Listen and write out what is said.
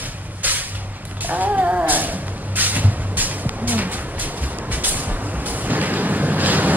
Ah.